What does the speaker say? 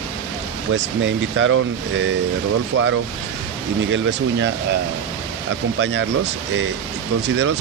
Pues me invitaron Rodolfo Haro y Miguel Besuña a acompañarlos. Considero